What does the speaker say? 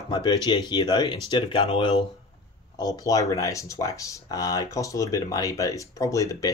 My Berthiot here though, instead of gun oil, I'll apply Renaissance wax. It costs a little bit of money, but it's probably the best